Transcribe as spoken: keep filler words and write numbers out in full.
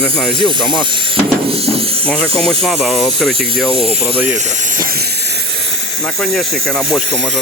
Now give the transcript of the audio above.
Не знаю, ЗІЛ, КамАЗ. Може, комусь треба, відкриті к діалогу, продається. Наконечники на бочку може.